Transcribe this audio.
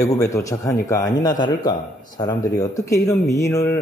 애굽에 도착하니까 아니나 다를까 사람들이 어떻게 이런 미인을